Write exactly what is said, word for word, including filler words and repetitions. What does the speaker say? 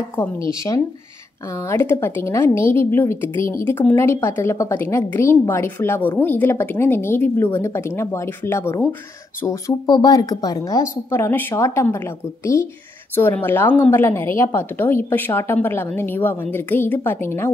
Combination. அடுத்து பார்த்தீங்கன்னா navy blue with green. இதுக்கு முன்னாடி பார்த்ததுல இப்போ பார்த்தீங்கன்னா க்ரீன் பாடி ஃபுல்லாக வரும். இதில் பார்த்தீங்கன்னா இந்த நேவி ப்ளூ வந்து பார்த்தீங்கன்னா பாடி ஃபுல்லாக வரும். ஸோ சூப்பராக இருக்குது பாருங்கள். சூப்பரான short umbrella kurti. So நம்ம லாங் அம்பர்லா நிறையா பார்த்துட்டோம். இப்போ ஷார்ட் அம்பர்லா வந்து நியூவாக வந்திருக்கு. இது பார்த்தீங்கன்னா.